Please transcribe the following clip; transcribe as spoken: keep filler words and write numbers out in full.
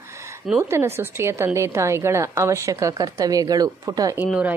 ನೂತನ ಸೃಷ್ಟಿಯ ತಂದೆ ತಾಯಿಗಳ ಅವಶ್ಯಕ ಕರ್ತವ್ಯಗಳು, ಪುಟ ಇನ್ನೂರ.